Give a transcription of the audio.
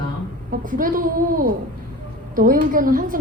아, 그래도 너의 의견은 항상.